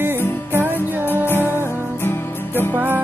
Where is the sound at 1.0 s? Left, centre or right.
Left.